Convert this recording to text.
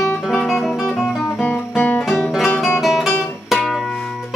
(no speech)